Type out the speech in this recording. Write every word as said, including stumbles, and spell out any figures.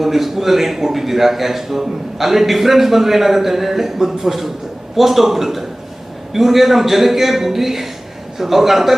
ನೀವು ಸ್ಕೂಲಲ್ಲಿ ಏನು ಕೊಟ್ಟಿದ್ದೀರಾ ಕ್ಯಾಶ್ದು, ಅಲ್ಲಿ ಡಿಫ್ರೆನ್ಸ್ ಬಂದ್ರೆ ಏನಾಗುತ್ತೆ ಹೇಳಿ? ಬಂದು ಫಸ್ಟ್ ಹೋಗುತ್ತೆ. ಪೋಸ್ಟ್ ಹೋಗ್ಬಿಡುತ್ತೆ. ಇವ್ರಿಗೆ ನಮ್ಮ ಜನಕ್ಕೆ ಬುದ್ಧಿ ಅವ್ರಿಗೆ ಅರ್ಥ.